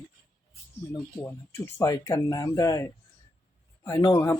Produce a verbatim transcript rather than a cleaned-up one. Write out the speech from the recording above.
ไม่ต้องกลัวนะชุดไฟกันน้ำได้ ภายนอกครับ